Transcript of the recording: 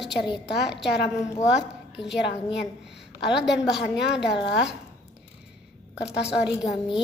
Cerita cara membuat kincir angin. Alat dan bahannya adalah kertas origami.